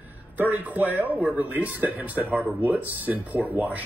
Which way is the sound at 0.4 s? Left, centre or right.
Right.